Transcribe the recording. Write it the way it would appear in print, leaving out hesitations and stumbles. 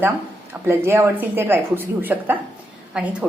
बदाम, आपल्याला जे आवडतील ते ड्रायफ्रुट्स घेऊ शकता आणि थोडं.